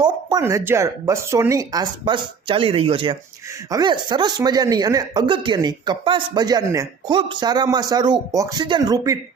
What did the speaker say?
54,200ની આસપાસ ચાલી રહ્યો છે. હવે સરસ મજાની અને અગત્યની કપાસ બજારને ખૂબ સારામાં સારું ઓક્સિજન રૂપી.